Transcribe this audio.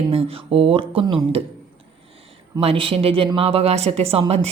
എന്ന് ഓർക്കുന്നുണ്ട്. മനുഷ്യന്റെ ജന്മാവകാശത്തെ സംബന്ധിച്ച്.